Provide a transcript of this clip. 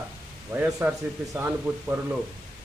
వైఎస్ఆర్సీపీ సానుభూతి పరులు.